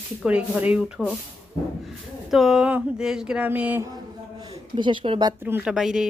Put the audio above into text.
ঠিক করে ঘরেই উঠো। তো দেশ গ্রামে বিশেষ করে বাথরুমটা বাইরেই।